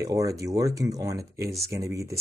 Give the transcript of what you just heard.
Already working on it is going to be the